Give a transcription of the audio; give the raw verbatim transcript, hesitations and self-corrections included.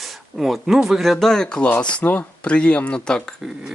От, ну, виглядає класно, приємно так.